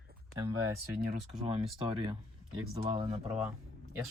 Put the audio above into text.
МВС. Сьогодні розкажу вам історію, як здавали на права. Я